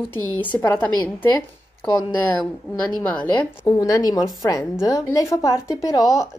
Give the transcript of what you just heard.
Separatamente con un animale, un animal friend. Lei fa parte però